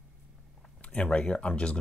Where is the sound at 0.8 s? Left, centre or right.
Left.